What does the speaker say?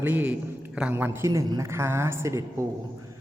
รี่รางวัลที่1นะคะ เสด็จปู่